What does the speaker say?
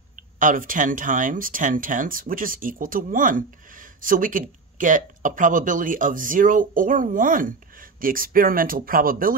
out of 10 times, 10 tenths, which is equal to 1. So we could get a probability of 0 or 1. The experimental probability.